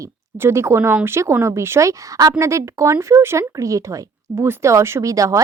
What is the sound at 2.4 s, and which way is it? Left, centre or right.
Speech, right.